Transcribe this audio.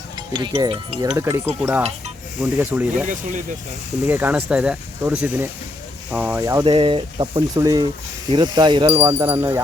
ಇದಕ್ಕೆ ಎರಡು ಕಡೆಗೂ ಕೂಡ ಗುಂಡಿಗೆ ಸುಳಿ ಇದೆ. ಸುಳಿ ಇದೆ ಸರ್. ಇಲ್ಲಿಗೆ ಕಾಣಿಸ್ತಾ ಇದೆ, ತೋರಿಸಿದ್ದೀನಿ. ಯಾವುದೇ ತಪ್ಪಿನ ಸುಳಿ ಇರುತ್ತಾ ಇರಲ್ವಾ ಅಂತ ನಾನು.